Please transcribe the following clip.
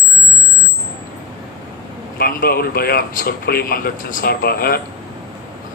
மன்பவுல் பயான் சொற்பொழிவு மன்றத்தின் சார்பாக.